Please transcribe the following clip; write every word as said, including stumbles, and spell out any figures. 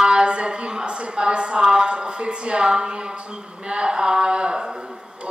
Zatím asi padesát oficiálně, o tom víme, a.